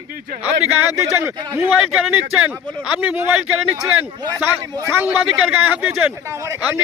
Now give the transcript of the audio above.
আপনি গায়ে হাত দিয়েছেন, মোবাইল কেড়ে নিচ্ছেন, আপনি মোবাইল কেড়ে নিচ্ছিলেন, সাংবাদিকের গায়ে হাত দিয়েছেন আপনি।